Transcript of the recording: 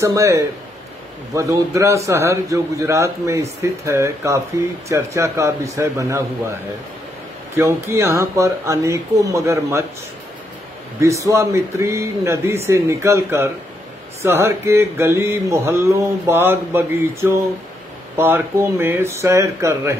समय वडोदरा शहर जो गुजरात में स्थित है काफ़ी चर्चा का विषय बना हुआ है, क्योंकि यहाँ पर अनेकों मगरमच्छ विश्वामित्री नदी से निकलकर शहर के गली मोहल्लों, बाग बगीचों, पार्कों में सैर कर रहे।